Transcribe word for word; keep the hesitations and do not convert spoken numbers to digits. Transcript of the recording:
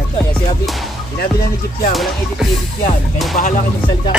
Kaya sinabi, sinabi na ni Jeep yan, walang edit-edit yan. Kaya bahala kayo magsalita.